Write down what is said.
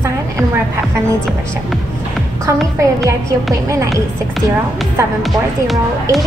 And we're a pet-friendly dealership. Call me for your VIP appointment at 860-740-88.